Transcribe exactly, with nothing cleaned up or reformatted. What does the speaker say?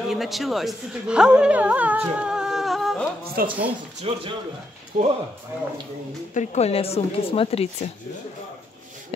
И началось. Прикольные сумки, смотрите.